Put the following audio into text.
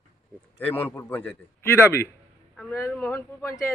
এই মোহনপুর পঞ্চায়েতে। কি দাবি? আমরা মোহনপুর পঞ্চায়েত।